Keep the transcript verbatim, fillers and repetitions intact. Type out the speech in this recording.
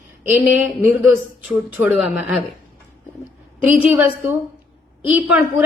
એને નિર્દોષ છોડવામાં આવે. ત્રીજી વસ્તુ, એ પણ પૂરા.